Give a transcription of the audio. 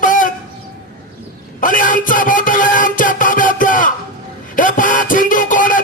आहेत आणि आमचा बोधगया आमच्या ताब्यात द्या. हे पाच हिंदू कोण आहेत?